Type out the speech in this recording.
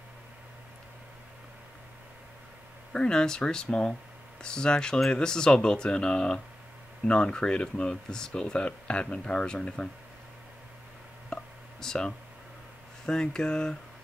Very nice, very small. This is all built in non-creative mode. This is built without admin powers or anything. So, I think.